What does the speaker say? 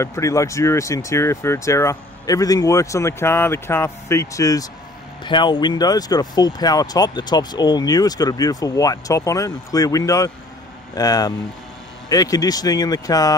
Pretty luxurious interior for its era. Everything works on the car. The car features power windows. It's got a full power top. The top's all new. It's got a beautiful white top on it and clear window. Air conditioning in the car.